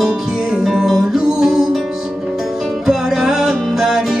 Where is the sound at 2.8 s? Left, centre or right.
Centre.